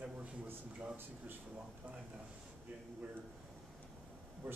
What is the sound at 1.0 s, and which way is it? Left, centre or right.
Speech, right.